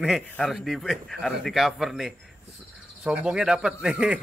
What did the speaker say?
Nih harus di cover nih. Sombongnya dapat nih.